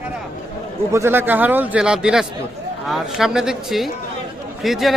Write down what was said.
উপজেলা কাহারোল, জেলা দিনাজপুর। আর সামনে দেখছি ফ্রিজিয়ান।